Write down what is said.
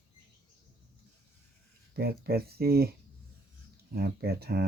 884 585